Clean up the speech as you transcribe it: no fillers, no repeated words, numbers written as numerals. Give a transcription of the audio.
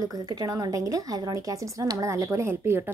ലുക്കൊക്കെ കിട്ടണമെന്നുണ്ടെങ്കിൽ hyaluronic acid serum നമ്മളെ നല്ലപോലെ ഹെൽപ്പ് ചെയ്യും കേട്ടോ.